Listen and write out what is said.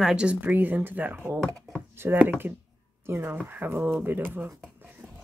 I just breathe into that hole so that it could, you know, have a little bit of a